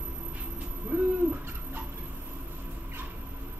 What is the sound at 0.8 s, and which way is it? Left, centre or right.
Owl, right.